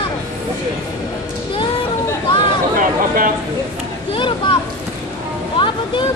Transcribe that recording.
Help out, help out.